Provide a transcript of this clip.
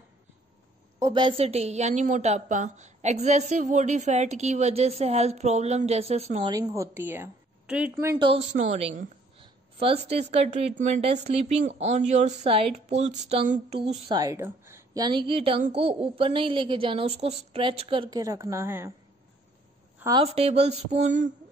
Obesity यानी मोटापा, excessive body fat की वजह से हेल्थ प्रॉब्लम जैसे स्नोरिंग होती है। Treatment of snoring, first इसका ट्रीटमेंट है sleeping on your side pulls tongue to side, यानी कि टंग को ऊपर नहीं लेके जाना, उसको स्ट्रेच करके रखना है। Half table spoon.